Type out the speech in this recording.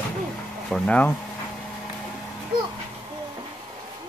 For now.